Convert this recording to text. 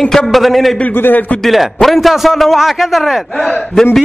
In ka badan inay bil gudaheed ku dilaan. War intaasoo dhan waxaa ka darreed.